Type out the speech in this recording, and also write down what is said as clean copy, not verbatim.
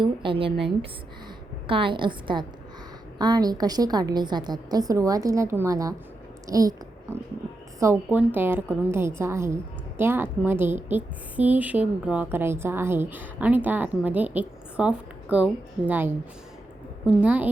Elements काय असतात आणि कसे काढले जातात? तर सुरुवातीला तुम्हाला एक चौकोन तयार करून घ्यायचा आहे. त्या आतमध्ये एक C shape draw करायचा आहे आणि त्या आतमध्ये एक soft curve line, पुन्हा.